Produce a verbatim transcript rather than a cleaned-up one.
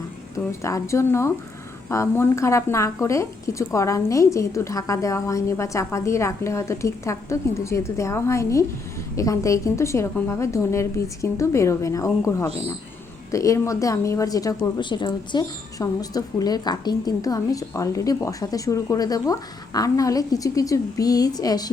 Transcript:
তো তার জন্য মন খারাপ না করে কিছু করার নেই, যেহেতু ঢাকা দেওয়া হয়নি বা চাপা দিয়ে রাখলে হয়তো ঠিক থাকতো, কিন্তু যেহেতু দেওয়া হয়নি এখান থেকে কিন্তু সেরকমভাবে ধনের বীজ কিন্তু বেরোবে না, অঙ্কুর হবে না। তো এর মধ্যে আমি এবার যেটা করব সেটা হচ্ছে সমস্ত ফুলের কাটিং কিন্তু আমি অলরেডি বসাতে শুরু করে দেবো। আর না হলে কিছু কিছু বীজ।